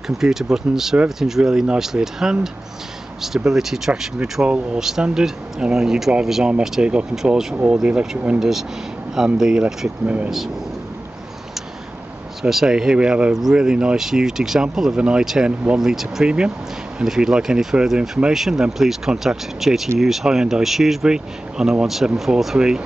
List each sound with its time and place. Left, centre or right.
0.2 s speech: centre
10.0 s speech: centre
12.4 s speech: centre